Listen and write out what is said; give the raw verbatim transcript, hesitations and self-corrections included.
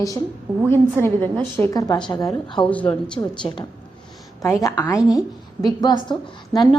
ఊహించని విధంగా శేఖర్ బాషా గారు హౌస్లో నుంచి వచ్చేయటం, పైగా ఆయనే బిగ్ బాస్తో నన్ను.